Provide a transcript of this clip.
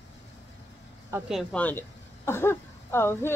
I can't find it. Oh,